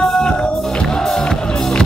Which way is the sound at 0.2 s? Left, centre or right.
Left.